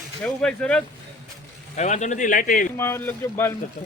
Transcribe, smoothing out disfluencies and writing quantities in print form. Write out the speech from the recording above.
એવું ભાઈ સરસ. કઈ વાંધો નથી, લાઈટ. લખજો બાલ.